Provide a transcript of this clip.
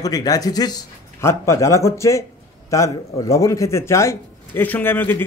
Diathesis, হাত পা জ্বালা করছে, তার লবণ খেতে চাই। এর সঙ্গে আমি ওকে।